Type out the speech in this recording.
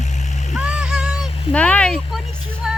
Hi! Nay! Konnichiwa!